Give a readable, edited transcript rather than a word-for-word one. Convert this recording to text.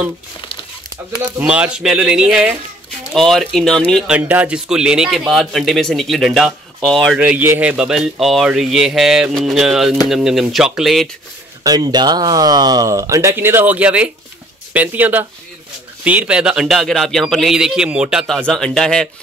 Marshmallow लेनी है और इनामी अंडा, जिसको लेने के बाद अंडे में से निकले डंडा। और ये है बबल और ये है चॉकलेट अंडा। अंडा कितने का हो गया वे? 35 का, 30 रुपए का अंडा अगर आप यहाँ पर लें। ये देखिए, मोटा ताज़ा अंडा है।